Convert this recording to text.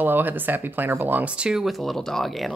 Aloha, this Happy Planner belongs to, with a little dog and a